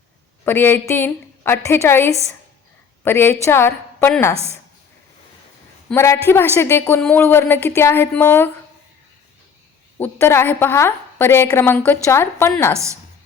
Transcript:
पर्याय 3 48, पर्याय 4 50. मराठी भाषेत एकूण मूळ वर्ण किती आहेत मग? उत्तर आहे पहा पर्याय क्रमांक 4 50.